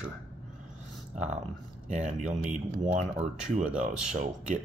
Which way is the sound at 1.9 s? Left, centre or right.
Right.